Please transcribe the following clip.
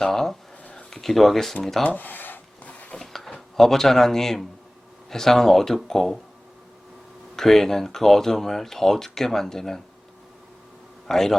기도하겠습니다. 아버지 하나님, 세상은 어둡고 교회는 그 어둠을 더 어둡게 만드는 아이러니.